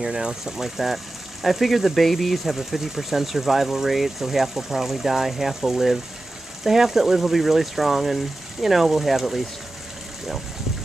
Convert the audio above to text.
Here now, something like that. I figured the babies have a 50% survival rate, so half will probably die, half will live. The half that live will be really strong, and, you know, we'll have at least, you know,